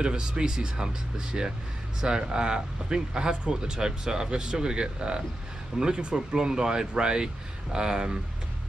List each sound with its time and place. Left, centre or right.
0.0 s speech: right